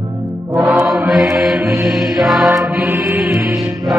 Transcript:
Como Ele habita.